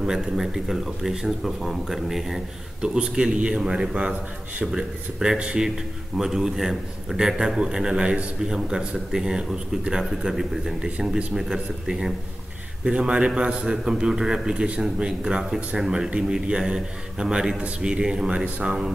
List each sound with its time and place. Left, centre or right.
0.0 s a man's voice: centre